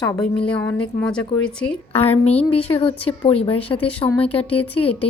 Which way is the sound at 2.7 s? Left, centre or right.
Centre.